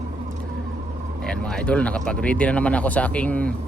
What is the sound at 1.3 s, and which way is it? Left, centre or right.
Speech, centre.